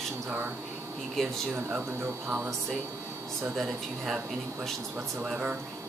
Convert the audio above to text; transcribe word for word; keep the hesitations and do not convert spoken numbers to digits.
Are. He gives you an open door policy so that if you have any questions whatsoever,